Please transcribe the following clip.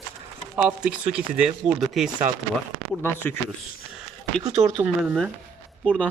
Alttaki soketi de burada tesisatı var. Buradan söküyoruz. Yakıt hortumlarını buradan.